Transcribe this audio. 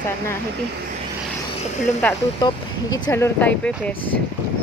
Sana iki sebelum tak tutup, iki jalur Taipei, guys.